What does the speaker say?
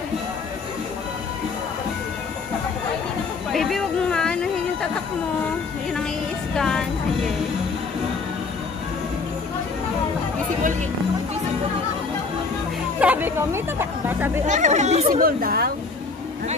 Baby, wag mo nga anuhin yung tatak mo. Yun ang i-scan. Sige. Visible. Visible. Sabi ko, may tatak ba? Sabi ko, invisible daw.